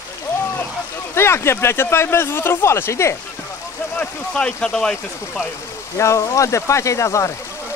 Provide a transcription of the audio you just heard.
Та як не, блядь, я тепер ми сфотографувалися, йди. Це Васю Сайка давайте скупаємо. Я он де Петя йде зараз.